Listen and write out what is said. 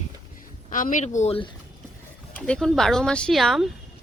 আমের বোল দেখুন, 12 মাসি আম।